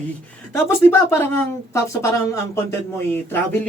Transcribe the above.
Tapos 'di ba parang ang content mo ay traveling.